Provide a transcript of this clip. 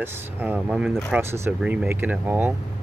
I'm in the process of remaking it all.